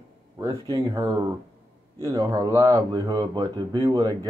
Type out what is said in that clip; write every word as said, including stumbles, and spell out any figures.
Risking her, you know, her livelihood, but to be with a